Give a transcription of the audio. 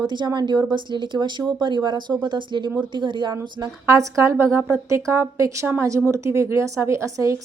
पार्वतीच्या मांडीवर बसलेली किंवा शिवपरिवारासोबत असलेली मूर्ती घरी आणूच नका. आजकाल बघा, प्रत्येकापेक्षा माझी मूर्ती वेगळी असावी असं एक.